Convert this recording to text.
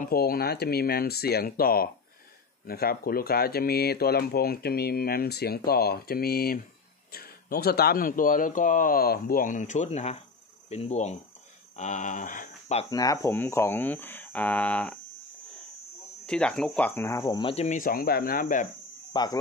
ำโพงนะจะมีแมมเสียงต่อ นะครับคุณลูกค้าจะมีตัวลำโพงจะมีแมมเสียงต่อจะมี นกสตาฟหนึ่งตัวแล้วก็บ่วงหนึ่งชุดนะฮะเป็นบ่วง ปักนะครับผมของ ที่ดักนกกวักนะครับผมมันจะมี2แบบนะแบบปัก